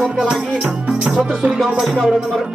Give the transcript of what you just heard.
लागि सप्तश्री गाउँपालिका वडा नम्बर।